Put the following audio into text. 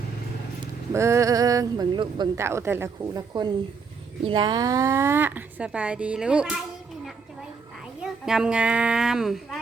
เบิ่งเบิ่งลูกเบิ่งเต้าแต่ละคู่ละคน อีหลา สบายดีลูก งามงาม